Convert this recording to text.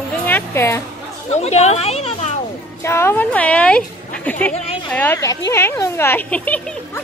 Cái ngắt kìa. Uống chưa? Lấy nó đâu. Cho bánh mì. Trời ơi, kẹt với háng luôn rồi.